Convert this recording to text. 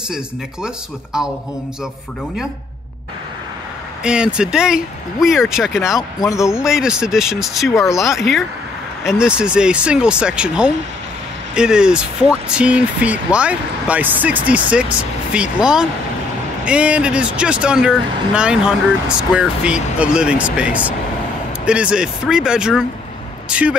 This is Nicholas with Owl Homes of Fredonia. And today we are checking out one of the latest additions to our lot here. And this is a single section home. It is 14 feet wide by 66 feet long, and it is just under 900 square feet of living space. It is a 3-bedroom, 2